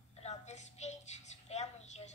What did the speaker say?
But on this page, his family hears.